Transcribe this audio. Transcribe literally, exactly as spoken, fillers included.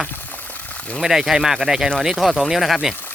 ถึงไม่ได้ใช้มากก็ได้ใช้น้อยนี่ท่อสองนิ้วนะครับเนี่ย